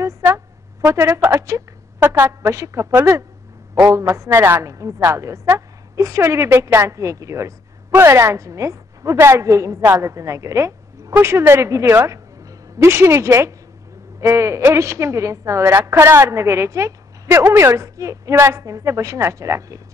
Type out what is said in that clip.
Fotoğrafı açık fakat başı kapalı olmasına rağmen imzalıyorsa biz şöyle bir beklentiye giriyoruz. Bu öğrencimiz bu belgeyi imzaladığına göre koşulları biliyor, düşünecek, erişkin bir insan olarak kararını verecek ve umuyoruz ki üniversitemize başını açarak gelecek.